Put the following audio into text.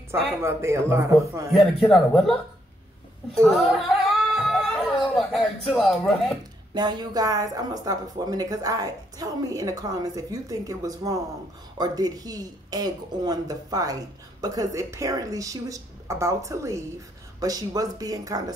Talk about they a lot of fun. You had a kid out of wedlock? Oh my God. Hey, chill out, bro. Now, you guys, I'm going to stop it for a minute because tell me in the comments if you think it was wrong or did he egg on the fight? Because apparently she was about to leave, but she was being kind of